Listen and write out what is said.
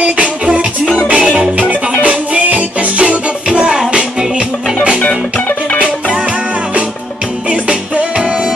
You got to be. It's gonna make the sugar fly with me. You know now is the best.